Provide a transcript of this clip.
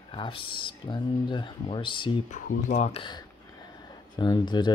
Asplund, Morrissey, Pulock.